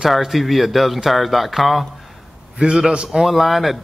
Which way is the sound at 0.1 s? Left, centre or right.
Centre.